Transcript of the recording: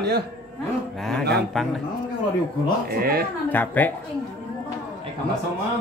Ya. Lah, gampang lah. Naon ke ulah diukur lah. Capek. Ka baso mah.